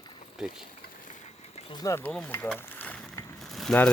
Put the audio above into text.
Peki. Tuz nerede oğlum burada? Nerede?